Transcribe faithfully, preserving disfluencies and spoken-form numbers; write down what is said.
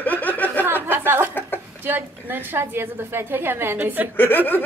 不怕怕啥了？只要能吃上节子的饭，天天买能行。